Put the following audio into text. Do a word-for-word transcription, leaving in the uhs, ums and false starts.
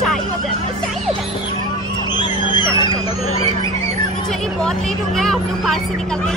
शाई हो जाता है, शाई हो जाता है। चलो चलो तो चलिए, बहुत लेट हो गया, हम लोग पार्क से निकलते हैं।